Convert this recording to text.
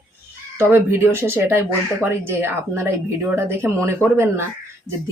তবে ভিডিও শেষে এটাই বলতে পারি যে আপনারা এই ভিডিওটা দেখে মনে করবেন না যে।